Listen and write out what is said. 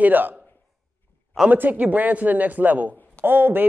Hit up. I'm gonna take your brand to the next level. Oh, baby.